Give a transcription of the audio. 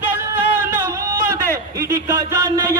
ಎಲ್ಲ ನಮ್ಮದೇ, ಇಡೀ ಖಜಾನೆಯ.